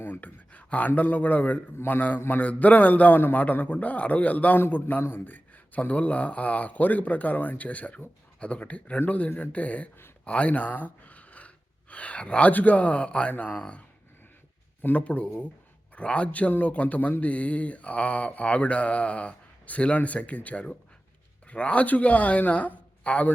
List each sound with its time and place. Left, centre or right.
0.0 s a man's voice: left
10.2 s gasp: left
12.5 s speech: left
14.8 s a man's voice: left